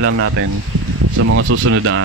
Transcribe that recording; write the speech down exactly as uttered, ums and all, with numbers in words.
Lang natin sa mga susunod na.